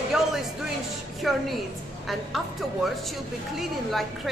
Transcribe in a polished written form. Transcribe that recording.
Girl is doing her needs, and afterwards she'll be cleaning like crazy.